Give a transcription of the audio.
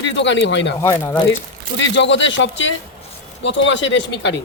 দোকানই হয় না, হয় না, রাইট। চুড়ির জগতে সবচেয়ে প্রথম আসে রেশমি কাটিং।